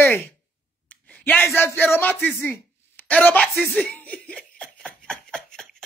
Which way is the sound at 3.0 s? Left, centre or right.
Left.